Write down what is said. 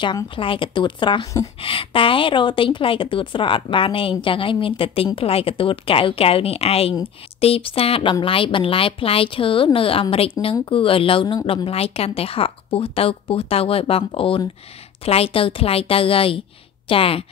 ចង់ផ្លែកន្ទួតស្រស់ តែរកទិញផ្លែកន្ទួតស្រស់អត់បានទេអញ្ចឹងហើយមានតែទិញផ្លែកន្ទួតកែវកែវនេះឯង។ ទីផ្សារតម្លៃបន្លែផ្លែឈើនៅអាមេរិកនឹងគឺឥឡូវនឹងតម្លៃកាន់តែហក់ខ្ពស់ទៅខ្ពស់ទៅហើយបងប្អូន ថ្លៃទៅថ្លៃទៅហើយចា។